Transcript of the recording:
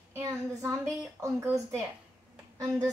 And the zombie goes there. And the